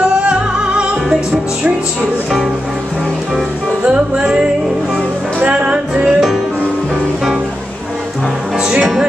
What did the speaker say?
Love makes me treat you the way that I do.